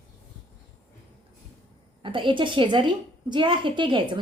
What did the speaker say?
आता याच्या शेजारी जे आहे ते घ्यायचं.